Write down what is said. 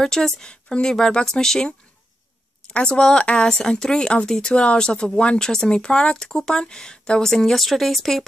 Purchase from the Redbox machine, as well as 3 of the $2 off of one Tresemme product coupon that was in yesterday's paper.